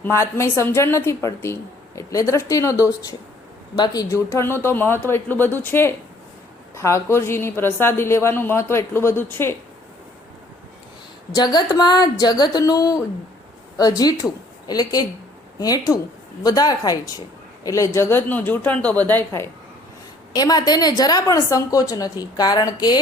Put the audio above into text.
મહાત્મય સમજણ નથી પડતી એટલે દ્રષ્ટિનો દોષ છે. બાકી જૂઠણનું તો મહત્વ એટલું બધું છે, ઠાકોરજીની પ્રસાદી લેવાનું મહત્વ એટલું બધું છે. જગતમાં જગતનું અજીઠું એટલે કે હેઠું બધા ખાય છે, એટલે જગતનું જૂઠણ તો બધાય ખાય, એમાં તેને જરા પણ સંકોચ નથી, કારણ કે.